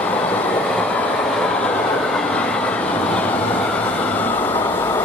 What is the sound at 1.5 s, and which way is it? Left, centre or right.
Train, left.